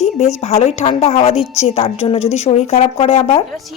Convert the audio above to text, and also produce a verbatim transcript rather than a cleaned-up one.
বেশ ভালোই ঠান্ডা হাওয়া দিচ্ছে, তার জন্য যদি শরীর খারাপ করে আবার।